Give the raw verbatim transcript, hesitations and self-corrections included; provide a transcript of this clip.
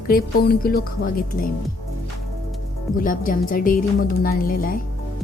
इकडे पाऊण किलो खवा घेतला आहे मी, गुलाबजामचा डेअरीमधून आणलेला आहे.